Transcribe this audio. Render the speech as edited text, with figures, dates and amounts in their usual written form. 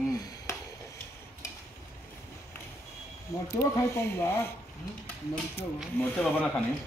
मरचवा खाई कौन बा? मरचवा। मोर्चा बाबा ना खाने।